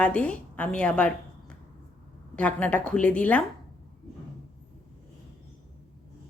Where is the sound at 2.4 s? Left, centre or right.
Centre.